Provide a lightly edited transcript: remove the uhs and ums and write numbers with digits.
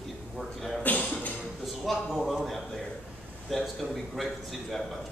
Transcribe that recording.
And work it out. There's a lot going on out there that's going to be great for the city of Appalachia.